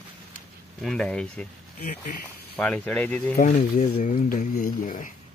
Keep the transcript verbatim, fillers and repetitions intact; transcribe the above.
ઊંડા છે, પાળી ચડાવી દીધી. પાણી છે, ઊંડા આવી ગયા.